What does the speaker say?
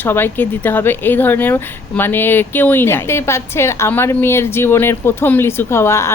সবাইকে দিতে হবে, এই ধরনের মানে কেউই নাই। দেখতেই পাচ্ছেন আমার মেয়ের জীবনের প্রথম লিচু খাওয়া।